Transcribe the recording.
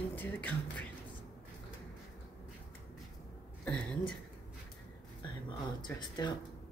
Into the conference. And I'm all dressed up.